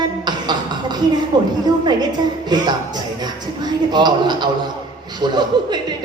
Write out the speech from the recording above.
นะพี่นะบวชให้ลูกหน่อยนะจ๊ะ พี่ตามใจนะ ฉันไหว้นะพี่ เอาละเอาละกุหลาบ